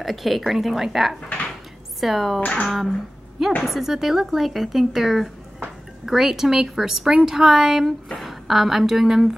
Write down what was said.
a cake or anything like that. So yeah, this is what they look like. I think they're great to make for springtime. I'm doing them